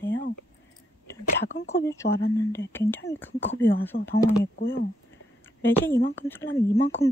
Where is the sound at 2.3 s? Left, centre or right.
Centre.